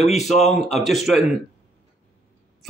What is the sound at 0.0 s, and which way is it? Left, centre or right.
Speech, left.